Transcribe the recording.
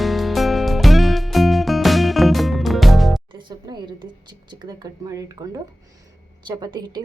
ಸೊಪ್ಪನ್ನ ಈ ರೀತಿ ಚಿಕ್ಕ ಚಿಕ್ಕದಾಗಿ ಕಟ್ ಮಾಡಿ ಇಟ್ಕೊಂಡು ಚಪಾತಿ ಹಿಟ್ಟಿಗೆ.